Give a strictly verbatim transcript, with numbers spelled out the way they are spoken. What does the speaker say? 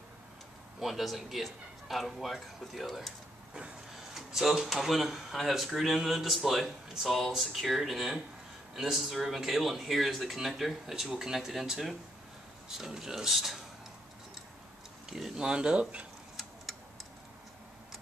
One doesn't get out of whack with the other. So I went, I have screwed in the display. It's all secured and in. And this is the ribbon cable, and here is the connector that you will connect it into. So just get it lined up.